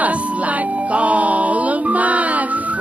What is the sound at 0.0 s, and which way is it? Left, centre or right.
Music, right.